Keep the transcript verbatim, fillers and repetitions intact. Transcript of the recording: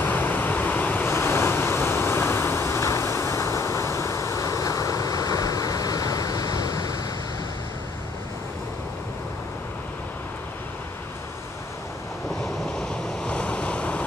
(no speech)